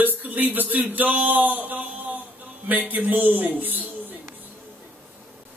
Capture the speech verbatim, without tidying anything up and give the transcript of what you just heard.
Wiz Khalifa, Snoop Dogg, making moves.